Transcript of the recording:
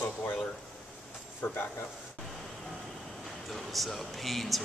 Boiler for backup. Those panes.